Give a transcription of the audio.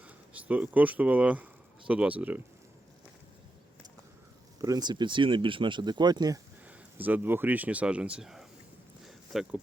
Коштувала 120 гривень. В принципі, ціни більш-менш адекватні за двохрічні саджанці. Так.